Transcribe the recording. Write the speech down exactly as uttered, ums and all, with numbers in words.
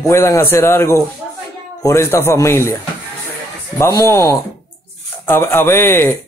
Puedan hacer algo por esta familia. Vamos a, a ver.